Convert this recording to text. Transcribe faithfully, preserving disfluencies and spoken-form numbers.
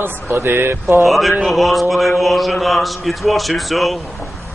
Господи, Владико Господи Боже наш і творчий всього.